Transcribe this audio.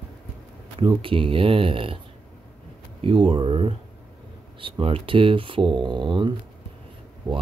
Looking at your smartphone.